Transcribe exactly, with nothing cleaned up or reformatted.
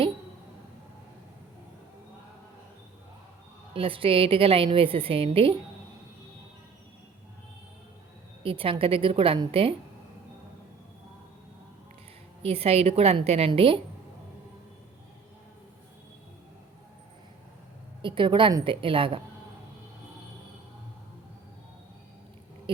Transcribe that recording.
ఇలా స్ట్రైట్గా లైన్ వేసేసేయండి. ఈ చంక దగ్గర కూడా అంతే, ఈ సైడ్ కూడా అంతేనండి, ఇక్కడ కూడా అంతే. ఇలాగా.